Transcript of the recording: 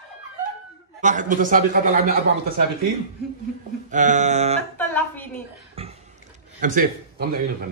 راحت متسابقة، طلع عندنا 4 متسابقين. تطلع فيني. ام سيف غمض عيونك.